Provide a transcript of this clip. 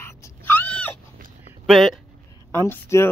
But I'm still.